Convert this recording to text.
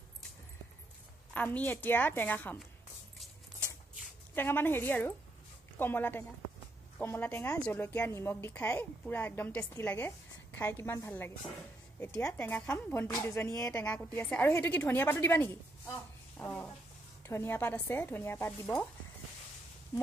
আমি এতিয়া টেঙা খাম। টেঙা মানে হেৰি আৰু কমলা টেঙা। কমলা টেঙা জলকীয়া নিমখ দি খাই পূৰা একদম টেষ্টি লাগে, খাই কিমান ভাল লাগে। এতিয়া টেঙা খাম। ভণ্টি দুজনীয়ে টেঙা কুটি আছে। আৰু সেইটো কি ধনিয়া পাতো দিবা নেকি? অঁ, ধনিয়া পাত আছে, ধনিয়া পাত দিব।